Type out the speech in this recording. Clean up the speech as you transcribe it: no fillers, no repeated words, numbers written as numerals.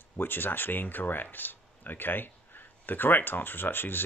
which is actually incorrect. Okay? The correct answer is actually